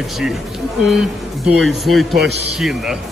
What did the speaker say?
128 a China.